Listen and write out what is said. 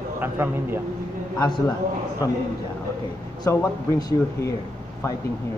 I'm from India. Aslan from India. Okay. So what brings you here, fighting here?